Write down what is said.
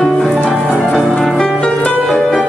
(no speech)